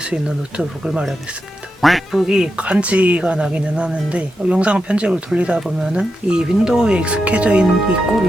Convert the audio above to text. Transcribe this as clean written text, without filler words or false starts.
수 있는 노트북을 마련했습니다. 맥북이 간지가 나기는 하는데 영상 편집을 돌리다 보면은 이 윈도우에 익숙해져 있고.